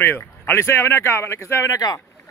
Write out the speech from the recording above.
Alicea, ven acá, Alicea, ven acá.